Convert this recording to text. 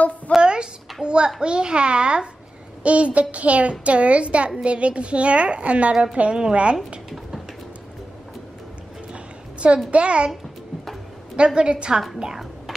So first, what we have is the characters that live in here and that are paying rent. So then, they're going to talk now.